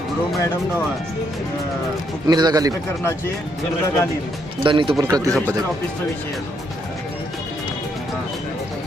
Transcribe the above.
गुरु madam Mirza Ghalib. प्रकरणाचे मिर्झा गालिब. दैनिक तुफान क्रांती संपादक. ऑफिसचा विषय आहे तो.